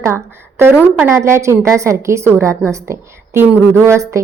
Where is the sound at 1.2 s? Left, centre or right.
Right.